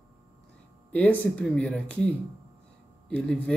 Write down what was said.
Esse primeiro aqui, ele